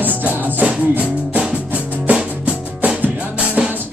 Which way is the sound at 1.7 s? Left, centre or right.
Right.